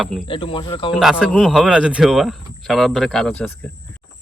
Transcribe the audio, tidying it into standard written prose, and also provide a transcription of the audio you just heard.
একটু মশার কামড়। কিন্তু আজকে ঘুম হবে না যদিও বা, সারা রাত ধরে কাজ আছে আজকে।